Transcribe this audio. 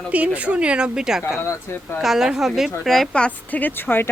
399 টাকা। কালার হবে প্রায় 5 থেকে 6টা।